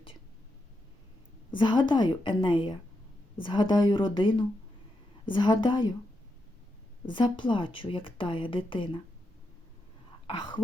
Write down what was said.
Згадаю Енея, згадаю родину, згадаю, заплачу, як тая дитина. А.